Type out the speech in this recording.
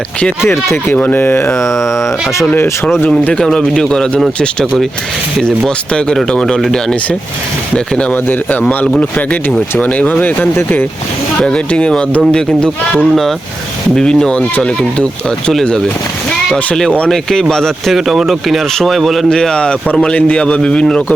ক্ষেতের থেকে মানে আসলে সরজমিন থেকে আমরা ভিডিও করার জন্য চেষ্টা করি। এই যে বস্তায় করে টমেটো অলরেডি আনিছে, দেখেন আমাদের মালগুলো প্যাকেটিং হচ্ছে, মানে এইভাবে এখান থেকে প্যাকেটিংয়ের মাধ্যম দিয়ে কিন্তু খুলনা বিভিন্ন অঞ্চলে কিন্তু চলে যাবে। তো আসলে অনেকেই বাজার থেকে টমেটো কেনার সময় বলেন যে ফরমালিন দিয়া বা বিভিন্ন রকম।